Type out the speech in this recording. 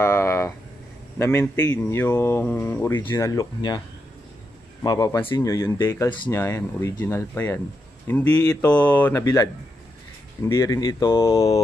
Na-maintain yung original look niya. Mapapansin nyo, yung decals niya, yan, original pa yan. Hindi ito nabilad. Hindi rin ito.